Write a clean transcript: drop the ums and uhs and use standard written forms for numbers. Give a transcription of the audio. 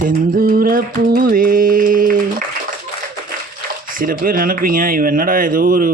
செந்தூர பூவே. சில பேர் நினைப்பீங்க, இவன் என்னடா ஏதோ ஒரு